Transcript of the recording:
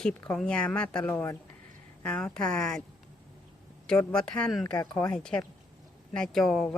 คลิปของยามาตลอด เอาถ้า จดว่าท่านก็ขอให้แคป หน้าจอ